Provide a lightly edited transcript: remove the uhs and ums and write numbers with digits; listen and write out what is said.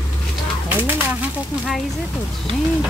Olha lá, arrancou com raiz e tudo. Gente.